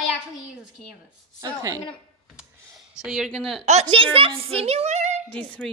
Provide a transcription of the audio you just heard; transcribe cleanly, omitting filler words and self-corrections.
I actually use is Canvas. So I'm gonna. So you're gonna Is that similar? D3.